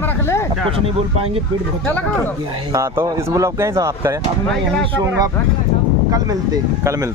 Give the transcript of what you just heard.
अब कुछ नहीं बोल पाएंगे, पेट बहुत ज़्यादा भर गया है। हाँ तो इस ब्लॉग को यहीं समाप्त करें। अब मैं यहीं सोऊंगा, कल मिलते। कल मिलते।